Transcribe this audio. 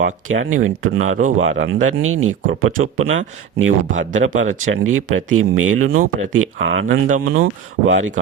వాక్యాన్ని వింటున్నారో వారందరినీ నీ కృప చొప్పున నీవు భద్రపరచండి. ప్రతి మేలును ప్రతి ఆనందమును వారికి.